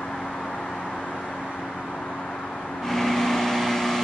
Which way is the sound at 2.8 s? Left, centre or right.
Centre.